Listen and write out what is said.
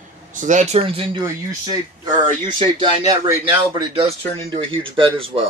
So that turns into a U-shaped dinette right now, but it does turn into a huge bed as well.